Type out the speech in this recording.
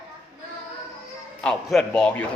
อ้าวเพื่อนบอกอยู่